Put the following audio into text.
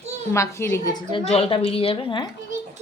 মাখিয়ে রেখেছি, জলটা বেরিয়ে যাবে। হ্যাঁ।